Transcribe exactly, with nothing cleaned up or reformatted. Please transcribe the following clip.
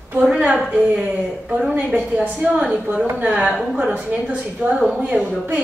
Por una, eh, por una investigación y por una, un conocimiento situado muy europeo.